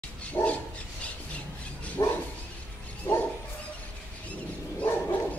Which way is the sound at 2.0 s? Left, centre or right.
Left.